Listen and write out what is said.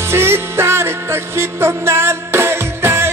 知ったれた人なんていない。